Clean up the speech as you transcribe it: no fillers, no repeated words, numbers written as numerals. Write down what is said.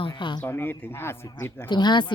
ค่ะ ตอนนี้ถึง 50 ลิตรแล้ว ถึง